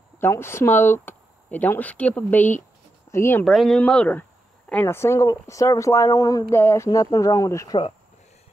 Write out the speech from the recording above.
Don't smoke. It don't skip a beat. Again, brand new motor. Ain't a single service light on the dash. Nothing's wrong with this truck.